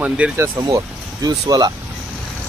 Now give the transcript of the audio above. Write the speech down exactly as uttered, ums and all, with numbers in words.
मंदिरच्या समोर ज्यूसवाला.